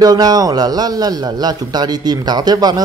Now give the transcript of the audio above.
Đường nào là chúng ta đi tìm cá tiếp bạn ơi.